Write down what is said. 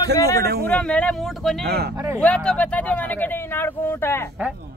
पूरा मेले में ऊंट कोनी। हाँ। वो तो बता दो मैंने, कहते इनाड़ को ऊंट है।